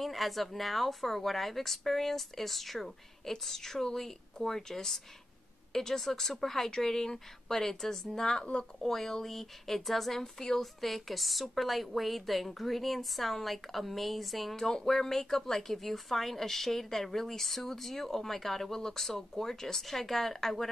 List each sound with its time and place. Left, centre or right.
0.0 s a woman's voice: centre
7.8 s a woman's voice: centre